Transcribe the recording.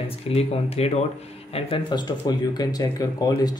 Click on three dot, and then first of all you can check your call history.